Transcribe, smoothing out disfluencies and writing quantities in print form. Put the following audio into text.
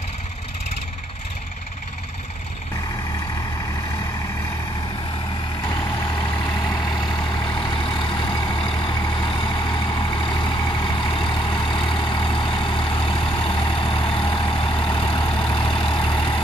(no speech)